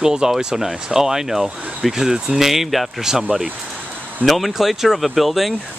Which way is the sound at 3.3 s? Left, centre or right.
Right.